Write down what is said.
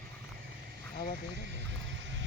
આ વાત.